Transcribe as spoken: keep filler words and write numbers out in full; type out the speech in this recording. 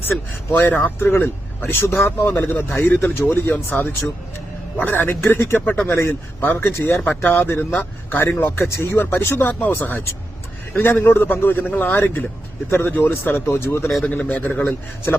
പോയ രാത്രികളിൽ പരിശുദ്ധാത്മാവ് നൽകുന്ന ധൈര്യത്തിൽ ജോലി ചെയ്യാൻ സാധിച്ചു. വളരെ അനുഗ്രഹിക്കപ്പെട്ട നിലയിൽ പലർക്കും ചെയ്യാൻ പറ്റാതിരുന്ന കാര്യങ്ങളൊക്കെ ചെയ്യുവാൻ പരിശുദ്ധാത്മാവ് സഹായിച്ചു. ഇനി ഞാൻ നിങ്ങളോട് ഇത് പങ്കുവെക്കും. നിങ്ങൾ ആരെങ്കിലും ഇത്തരത്തിൽ ജോലി സ്ഥലത്തോ ജീവിതത്തിലെ ഏതെങ്കിലും മേഖലകളിൽ ചില